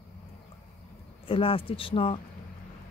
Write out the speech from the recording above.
Elastično.